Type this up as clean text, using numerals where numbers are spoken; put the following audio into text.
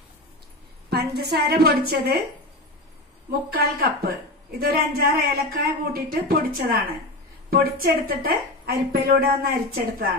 പഞ്ചസാര പൊടിച്ചത് 3/4 കപ്പ്. ഇതൊരു 5-6 ഏലക്കായ കൂട്ടിയിട്ട് പൊടിച്ചതാണ്. പൊടിച്ചെടുത്തിട്ട് അരിപ്പയിലൂടെ ഒന്ന് അരിച്ചെടുത്തതാണ്.